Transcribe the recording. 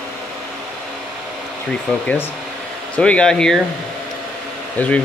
Let's refocus. So what we got here is we've